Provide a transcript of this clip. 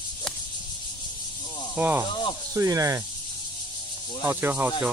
哇，水呢！好球，好球！